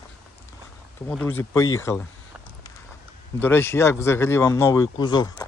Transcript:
Тому, друзі, поїхали. До речі, як взагалі вам новий кузов?